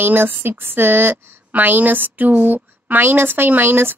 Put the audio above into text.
-6, -2, -5, minus.